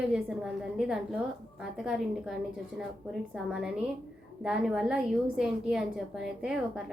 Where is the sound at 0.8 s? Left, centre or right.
Centre.